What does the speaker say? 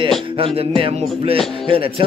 I'm the man with flair, and I tell.